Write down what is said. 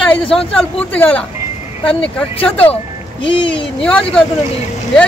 5 సంవత్సరాలు పూర్తి కాల తన్ని కక్షతో ఈ నియోజకవర్గం నుండి.